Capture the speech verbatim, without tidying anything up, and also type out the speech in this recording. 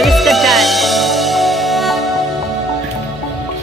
Alis ka dyan.